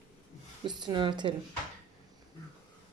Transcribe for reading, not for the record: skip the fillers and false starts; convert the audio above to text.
Üstünü örtelim.